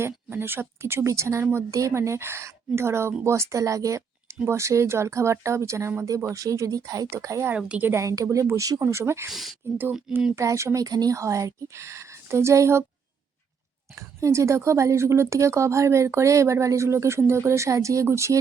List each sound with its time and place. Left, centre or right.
0.0 s speech: right
7.1 s speech: right
7.5 s a woman's voice: right
8.1 s speech: right
8.8 s speech: right
9.3 s speech: centre
10.3 s speech: right
10.8 s speech: right
14.2 s speech: right